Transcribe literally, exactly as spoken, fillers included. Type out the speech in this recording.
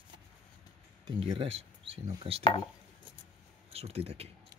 tingui res, sinó que estigui sortit d'aquí.